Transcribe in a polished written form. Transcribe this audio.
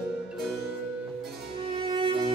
(no speech)